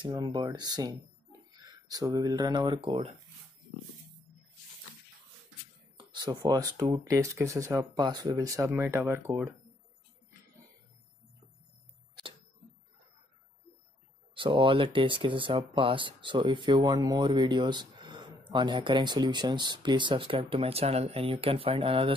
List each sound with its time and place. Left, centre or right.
0.0 s speech: centre
5.9 s speech: centre
14.3 s speech: centre